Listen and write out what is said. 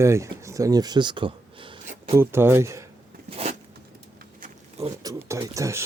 Ej, to nie wszystko. Tutaj. O, tutaj też.